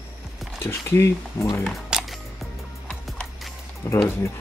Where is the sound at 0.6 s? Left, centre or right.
Left.